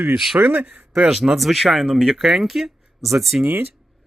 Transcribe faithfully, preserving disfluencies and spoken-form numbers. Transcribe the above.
Шини теж надзвичайно м'якенькі, зацініть.